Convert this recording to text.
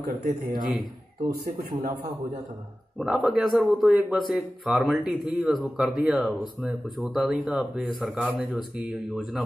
करते थे जी, तो उससे कुछ मुनाफा हो जाता था? मुनाफा क्या सर, वो तो एक बस एक फॉर्मेलिटी थी, बस वो कर दिया, उसमें कुछ होता नहीं था। अब ये सरकार ने जो इसकी योजना।